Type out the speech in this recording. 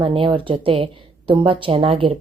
ಮನೆಯವ್ರ ಜೊತೆ ತುಂಬ ಚೆನ್ನಾಗಿರ್ಬೇಕು.